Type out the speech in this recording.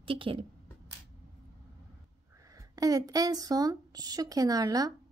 dikelim. Evet, en son şu kenarla.